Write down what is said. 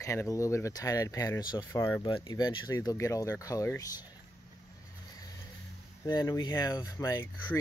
Kind of a little bit of a tie-dyed pattern so far, but eventually they'll get all their colors. Then we have my